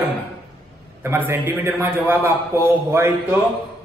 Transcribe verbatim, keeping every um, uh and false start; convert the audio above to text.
તમારે સેન્ટીમીટરમાં જવાબ આપવો હોય તો.